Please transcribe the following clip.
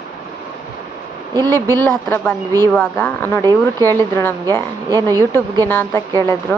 ಇಲ್ಲಿ ಬಿಲ್ ಹತ್ರ ಬಂದ್ವಿ ಇವಾಗ. ನೋಡಿ, ಇವರು ಕೇಳಿದರು ನಮಗೆ, ಏನು ಯೂಟ್ಯೂಬ್ಗೆನಾ ಅಂತ ಕೇಳಿದ್ರು.